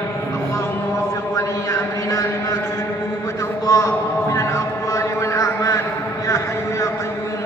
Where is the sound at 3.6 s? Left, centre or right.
Left.